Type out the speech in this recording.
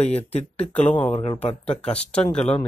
திட்டுக்களும் அவர்கள் பட்ட கஷ்டங்களும்.